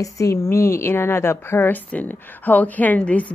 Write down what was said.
See me in another person? How can this